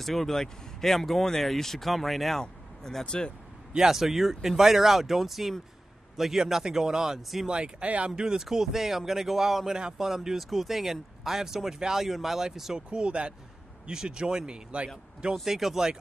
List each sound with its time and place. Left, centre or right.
0.0 s speech: centre
3.1 s speech: left
3.7 s a man's voice: centre
7.2 s speech: centre
7.4 s speech: right
7.8 s speech: right
8.2 s speech: centre
8.5 s speech: centre
12.9 s speech: right
15.3 s speech: centre